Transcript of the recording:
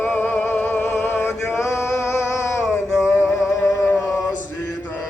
Нас, дітей.